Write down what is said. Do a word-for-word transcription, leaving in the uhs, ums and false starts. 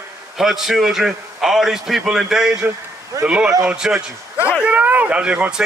her children, all these people in danger, the Lord gonna judge you. Right. I'm just gonna tell